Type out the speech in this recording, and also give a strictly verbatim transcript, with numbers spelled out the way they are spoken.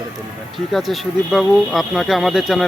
ঠিক আছে সুদীপবাবু, আপনাকে আমাদের চ্যানেল।